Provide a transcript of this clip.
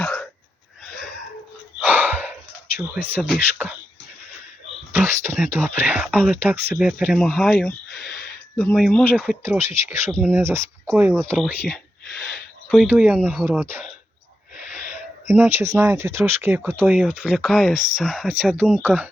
Чогось задишка. Просто недобре. Але так себе перемагаю. Думаю, може, хоч трошечки, щоб мене заспокоїло трохи. Пойду я на город. Іначе, знаєте, трошки як ото і відвлікаєшся, а ця думка.